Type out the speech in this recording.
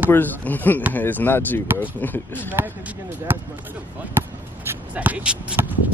It's not you, bro. He's mad because he getting his ass busted. What the fuck? Is that H?